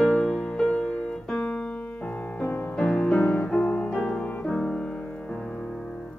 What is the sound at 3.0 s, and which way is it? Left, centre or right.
Music, centre.